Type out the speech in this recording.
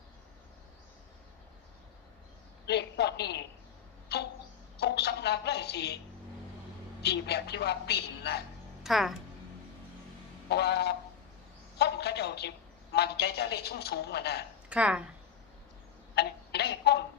เลขงวดนี้ทุกสำนักเลยสิแบบที่ว่าปิ้นนะ ค่ะ เพราะว่าคนเขาเจ้าสิมั่นใจแต่เลขสูงๆอะนะ ค่ะ อันนี้ในความ